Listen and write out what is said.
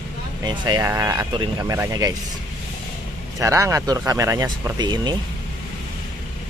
Nih saya aturin kameranya guys. Cara ngatur kameranya seperti ini.